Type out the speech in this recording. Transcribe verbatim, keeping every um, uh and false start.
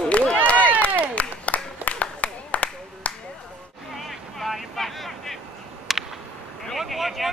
Yay! One, one, one.